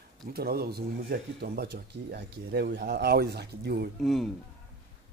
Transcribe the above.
Mtu anaweza kuzungumzia kitu ambacho hakielewi au hakijui.